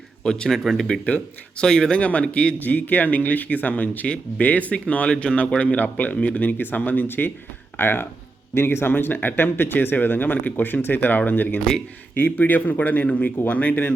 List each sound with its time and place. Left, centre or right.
0.2 s speech: centre
1.0 s speech: centre
2.6 s speech: left